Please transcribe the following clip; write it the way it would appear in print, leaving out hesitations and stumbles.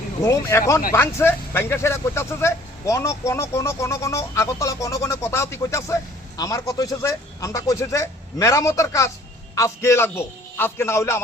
ঘুম এখন ভাঙছে, ভাঙ্গে সেটা কইতাছে যে কোন কোন কোন কোন কোন আগরতলা কোন কোন কথা কইতাছে। আমার কথা হইছে যে আমরা কইছে যে মেরামতের কাজ আজকে লাগবো, আজকে না হইলে।